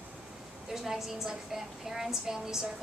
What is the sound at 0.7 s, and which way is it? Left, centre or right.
A woman's voice, centre.